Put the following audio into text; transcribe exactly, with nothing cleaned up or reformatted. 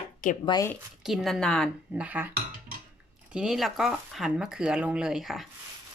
เก็บไว้กินนานๆนะคะ ทีนี้เราก็หั่นมะเขือลงเลยค่ะ